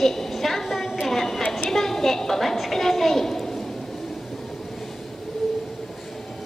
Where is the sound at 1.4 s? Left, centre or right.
Left.